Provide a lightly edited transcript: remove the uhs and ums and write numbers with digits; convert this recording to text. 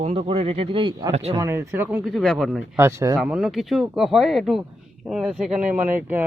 বন্ধ করে রেখে দিলেই আর মানে সেরকম কিছু ব্যাপার নয়। আচ্ছা। সামান্য কিছু হয় একটু সেখানে মানে।